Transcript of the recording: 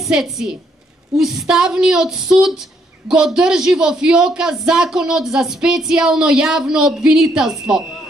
Месеци Уставниот суд го држи во фиока законот за специјално јавно обвинителство.